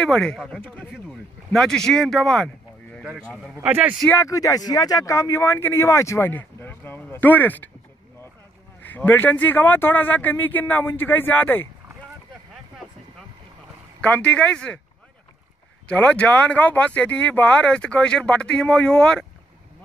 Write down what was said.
بڑے۔ نہ چھُ شیٖن پٮ۪وان۔ اچھا، سیاح کۭتیاہ؟ سیاح چھا کم یِوان کِنہٕ یِوان چھِ وۄنۍ؟ ٹوٗرِسٹ۔ مِلٹنسی گوٚوا تھوڑا سا کمی کِنہٕ نہ، وُنہِ چھِ گٔے زیادَے؟ کمتی گٔے سُہ؟ چلو جان گوٚو، بس ییٚتی یی بہار، أسۍ تہِ کٲشِر بَٹہٕ تہِ یِمو یور۔